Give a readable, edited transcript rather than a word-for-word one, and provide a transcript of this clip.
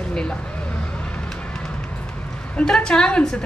ಇರಲಿಲ್ಲ. ಒಂಥರ ಚೆನ್ನಾಗಿ ಅನ್ಸುತ್ತೆ.